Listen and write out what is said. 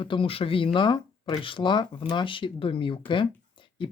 Тому що війна прийшла в наші домівки. І